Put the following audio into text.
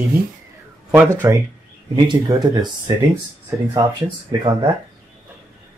TV. For that, right, you need to go to the settings options, click on that.